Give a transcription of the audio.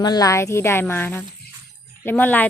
มอนลายที่ได้มานะ เลมอนลาย